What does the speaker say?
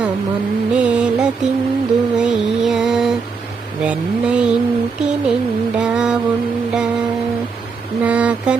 మొన్నేల తిందువయ్యా, వెన్న ఇంటి నిండా ఉండా. నాక.